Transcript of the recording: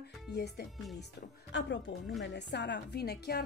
este ministru. Apropo, numele Sara vine chiar